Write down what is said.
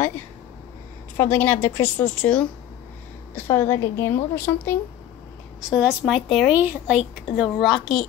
It's probably gonna have the crystals too. It's probably like a game mode or something. So that's my theory, like the rocky.